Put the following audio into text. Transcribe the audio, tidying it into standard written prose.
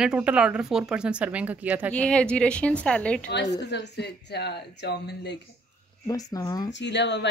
Total order 4 person serving का किया था। ये है जी रशियन सैलेड। इसको सबसे अच्छा चाउमीन लेके बस ना। चीला बाबा।